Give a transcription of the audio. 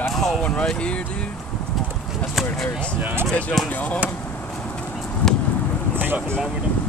I caught one right here, dude. That's where it hurts. Yeah, catch it on your arm.